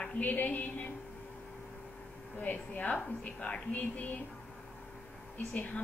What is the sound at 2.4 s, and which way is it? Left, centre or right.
A woman's voice, left.